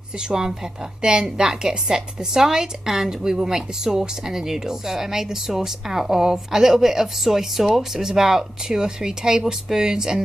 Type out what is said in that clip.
Sichuan pepper. Then that gets set to the side and we will make the sauce and the noodles. So I made the sauce out of a little bit of soy sauce. It was about 2 or 3 tablespoons, and